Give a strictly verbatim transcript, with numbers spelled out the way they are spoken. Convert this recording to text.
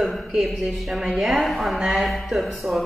Több képzésre megy el, annál több szolgáltatás.